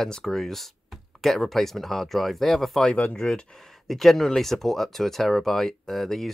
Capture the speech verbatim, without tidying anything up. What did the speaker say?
ten screws, get a replacement hard drive. They have a five hundred. They generally support up to a terabyte. Uh, they use